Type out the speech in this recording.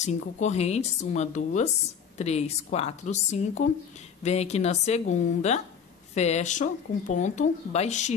5 correntes, 1, 2, 3, 4, 5. Vem aqui na segunda, fecho com ponto baixíssimo.